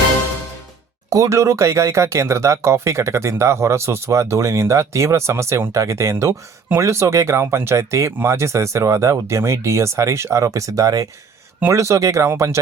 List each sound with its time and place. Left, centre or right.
1.1 s speech: right